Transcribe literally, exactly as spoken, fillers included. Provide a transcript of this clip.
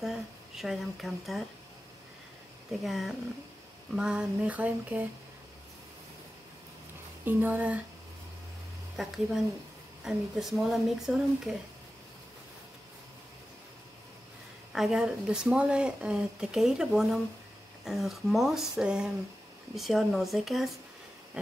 شاید هم کمتر. دیگه ما می‌خوایم که اینا را تقریبا امی دستمال می‌گذارم که اگر دستمال تکه‌ای را بانم، ماس بسیار نازک است.